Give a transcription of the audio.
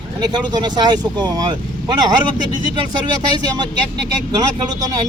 અને ખેડૂતોને સહાય ચૂકવવામાં આવે. પણ હર વખતે ડિજિટલ સર્વે થાય છે, એમાં ક્યાંક ને ક્યાંક ઘણા ખેડૂતોને.